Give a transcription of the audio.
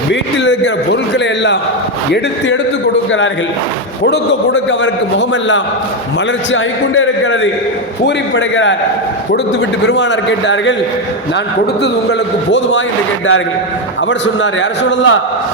வீட்டில் இருக்கிற பொருட்களை எல்லாம் எடுத்து எடுத்து கொடுக்கிறார்கள். கொடுக்க கொடுக்க அவருக்கு முகமெல்லாம் மலர்ச்சி ஆகிக்கொண்டே இருக்கிறது. பூரிப்படைகிறார். கொடுத்து விட்டு பெருமானார் கேட்டார்கள், நான் கொடுத்தது உங்களுக்கு போதுமா என்று கேட்டார்கள். அவர் சொன்னார், யார் சொல்லலாம்,